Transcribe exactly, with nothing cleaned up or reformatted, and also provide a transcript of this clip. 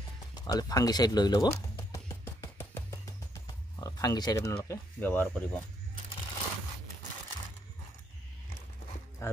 অলপ ফাংগিচাইড লৈ ল'ব, ফাংগিচাইড আপোনালোকে ব্যৱহাৰ কৰিব।